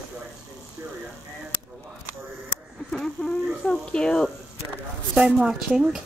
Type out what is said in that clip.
So cute. So I'm watching.